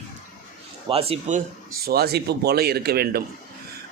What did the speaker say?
வாசிப்பு சுவாசிப்பு போல இருக்க வேண்டும்.